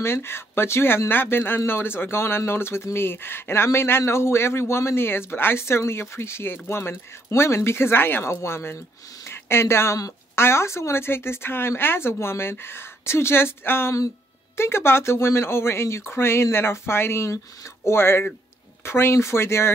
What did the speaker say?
But you have not been unnoticed or gone unnoticed with me. And I may not know who every woman is, but I certainly appreciate women because I am a woman. And I also want to take this time as a woman to just think about the women over in Ukraine that are fighting or praying for their